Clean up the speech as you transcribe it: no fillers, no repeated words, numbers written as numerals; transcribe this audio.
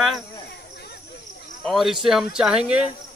और इसे हम चाहेंगे।